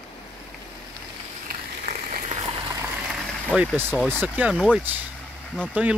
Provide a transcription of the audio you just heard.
Olha aí, pessoal, isso aqui à noite não estão.